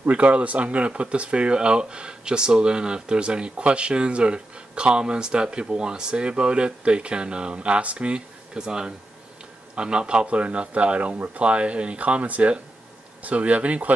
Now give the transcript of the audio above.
Regardless, I'm going to put this video out just so then if there's any questions or comments that people want to say about it, they can ask me, because I'm not popular enough that I don't reply any comments yet. So if you have any questions,